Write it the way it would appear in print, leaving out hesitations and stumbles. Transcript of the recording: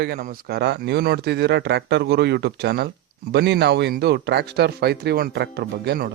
ನಮಸ್ಕಾರ. ನೀವು ನೋಡ್ತಿದ್ದೀರಾ ಟ್ರ್ಯಾಕ್ಟರ್ ಗುರು ಯೂಟ್ಯೂಬ್ ಚಾನಲ್. ಬನ್ನಿ, ನಾವು ಇಂದು ಟ್ರ್ಯಾಕ್ ಸ್ಟಾರ್ 531 tractor ಬಗ್ಗೆ ನೋಡೋಣ.